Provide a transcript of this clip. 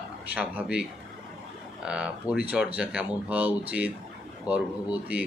স্বাভাবিক পরিচর্যা কেমন হওয়া উচিত, গর্ভবতী।